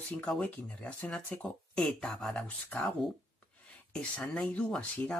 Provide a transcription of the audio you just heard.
Zink hauekin erreakzionatzeko, eta badauzkagu, esan nahi du hasiera.